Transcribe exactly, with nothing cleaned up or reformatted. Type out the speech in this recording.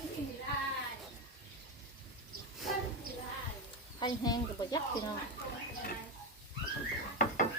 ไฟแห้งกับบ่ยักพี่น้อง